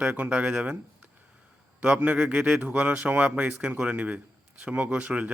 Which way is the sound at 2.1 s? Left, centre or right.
Centre.